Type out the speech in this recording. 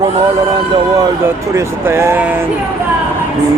From all around the world, tourists and